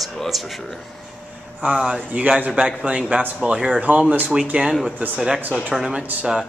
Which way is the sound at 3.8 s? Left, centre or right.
Right.